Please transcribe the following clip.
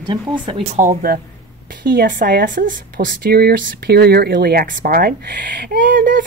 Dimples that we call the PSISs, posterior superior iliac spine. And that's